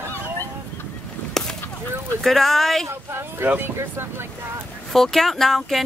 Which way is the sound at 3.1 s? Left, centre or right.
Right.